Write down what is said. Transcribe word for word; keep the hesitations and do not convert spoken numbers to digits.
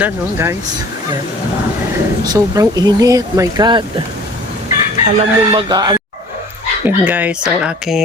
Ano guys? Ayan. Sobrang init, my God. Alam mo mag Yan guys, ang aking.